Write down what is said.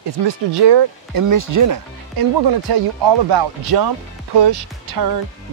It's Mr. Jerrett and Miss Jenna, and we're gonna tell you all about jump, push, turn,